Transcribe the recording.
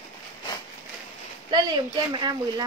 Lên liền cho em A15.